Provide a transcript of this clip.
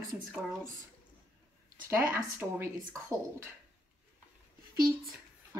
And squirrels. Today our story is called Feet on